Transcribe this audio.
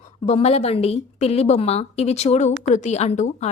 బొమ్మల బండి, పిల్లి బొమ్మ, ఇవి చూడు కృతి అంటూ.